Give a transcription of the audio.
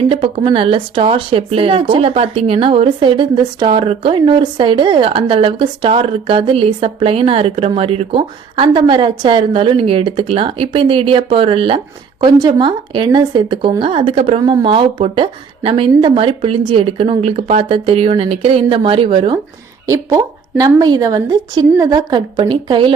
ரெண்டு பக்கமும் நல்ல ஸ்டார் ஷேப்ல இருக்கும். அச்சில் பார்த்தீங்கன்னா ஒரு சைடு இந்த ஸ்டார் இருக்கும், இன்னொரு சைடு அந்த அளவுக்கு ஸ்டார் இருக்காது, லேசாக பிளைனாக இருக்கிற மாதிரி இருக்கும். அந்த மாதிரி அச்சா இருந்தாலும் நீங்கள் எடுத்துக்கலாம். இப்போ இந்த இடியாப்ப உரல்ல கொஞ்சமாக எண்ணெய் சேர்த்துக்கோங்க. அதுக்கப்புறமா மாவு போட்டு நம்ம இந்த மாதிரி பிழிஞ்சு எடுக்கணும். உங்களுக்கு பார்த்தா தெரியும்னு நினைக்கிறேன். இந்த மாதிரி வரும். இப்போது நம்ம இதை வந்து சின்னதாக கட் பண்ணி கையில்